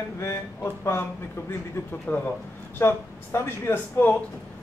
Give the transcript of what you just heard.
ועוד פעם מקבלים בדיוק את אותו דבר. עכשיו, סתם בשביל הספורט.